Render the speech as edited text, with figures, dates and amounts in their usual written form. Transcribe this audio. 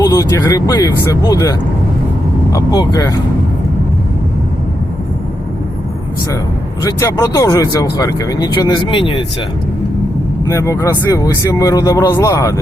Будуть і гриби, і все буде. А поки все. Життя продовжується в Харкові, нічого не змінюється. Небо красиво, усім миру, добра, злагоди.